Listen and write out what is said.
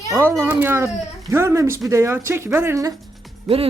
Allah'ım yarabbim. Görmemiş bir de ya. Çek, ver elini. Ver elini.